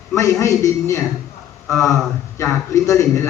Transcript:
ไม่ให้ดินเนี่ย จากริมตลิ่งเนี่ย